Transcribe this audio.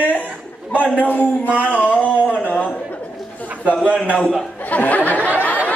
ဘၣ်နၢမူမါလီၤ. သးပှၢ်နၢ်ဟူ